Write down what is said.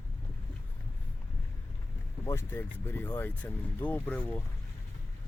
Бачите, як зберігається міндобриво.